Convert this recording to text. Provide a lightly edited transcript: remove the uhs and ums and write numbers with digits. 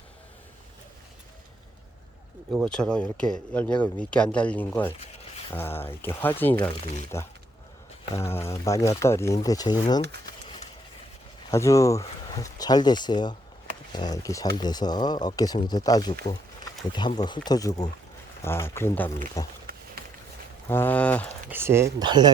요것처럼 이렇게 열매가 몇 개 안 달린 걸 이렇게 화진이라고 합니다. 많이 왔다 그러는데 저희는 아주 잘 됐어요. 이렇게 잘 돼서 어깨송이도 따주고 이렇게 한번 훑어주고 그런답니다. 글쎄 날라.